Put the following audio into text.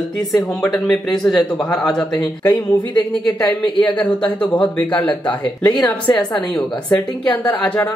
गलती से home button में प्रेस हो जाए तो बाहर आ जाते हैं। कहीं मूवी देखने के टाइम में ये अगर होता है तो बहुत बेकार लगता है, लेकिन आपसे ऐसा नहीं होगा। सेटिंग के अंदर आ जाना।